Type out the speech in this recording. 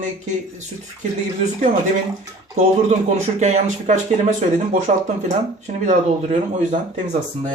Süt kirli gibi gözüküyor ama demin doldurdum, konuşurken yanlış birkaç kelime söyledim, boşalttım filan. Şimdi bir daha dolduruyorum. O yüzden temiz aslında.